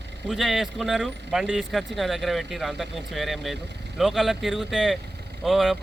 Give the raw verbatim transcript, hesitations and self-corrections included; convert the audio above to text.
పూజ చేసుకున్నారు, బండి తీసుకొచ్చి నా దగ్గర పెట్టిర్రు, అంతకు మించి వేరేం లేదు. లోకల్లో తిరిగితే ఓ.